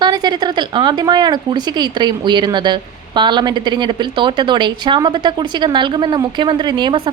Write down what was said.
സംസ്ഥാന ചരിത്രത്തിൽ ആദ്യമായാണ് കുടിശ്ശിക ഇത്രയും ഉയരുന്നത്. പാർലമെന്റ് തിരഞ്ഞെടുപ്പിൽ തോറ്റതോടെ ക്ഷാമബത്ത കുടിശ്ശിക നൽകുമെന്ന് മുഖ്യമന്ത്രി നിയമസഭ.